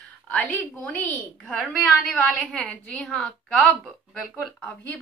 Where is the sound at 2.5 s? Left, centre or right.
Centre.